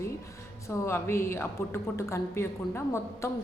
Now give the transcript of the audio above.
So అవి ఆ పొట్టు పొట్టు కనిపించకుండా మొత్తం.